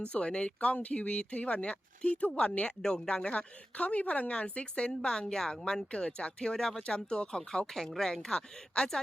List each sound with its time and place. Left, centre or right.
0.1 s speech: left
3.3 s speech: left
6.6 s speech: centre
6.8 s speech: left
7.9 s speech: centre